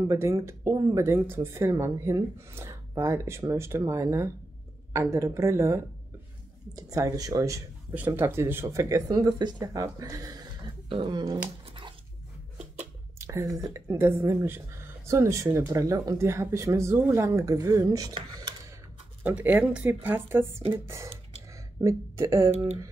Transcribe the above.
Unbedingt, unbedingt zum Fielmann hin, weil ich möchte meine andere Brille, die zeige ich euch. Bestimmt habt ihr die schon vergessen, dass ich die habe. Das ist nämlich so eine schöne Brille und die habe ich mir so lange gewünscht. Und irgendwie passt das mit